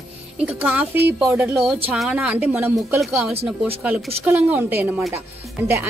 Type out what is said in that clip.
ఇంకా కాఫీ పౌడర్లో చాలా అంటే మన మొక్కలకు కావాల్సిన పోషకాలు పుష్కలంగా ఉంటాయి అన్నమాట. అంటే.